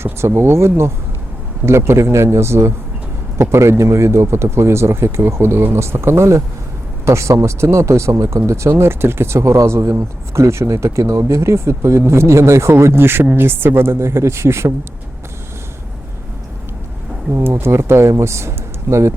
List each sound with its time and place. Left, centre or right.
0.0 s speech: right
17.3 s speech: right